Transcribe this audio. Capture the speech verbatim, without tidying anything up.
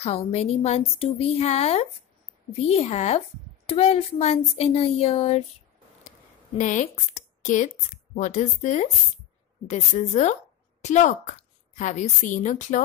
How many months do we have? We have twelve months in a year. Next, kids, what is this? This is a clock. Have you seen a clock?